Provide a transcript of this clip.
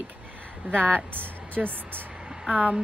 That just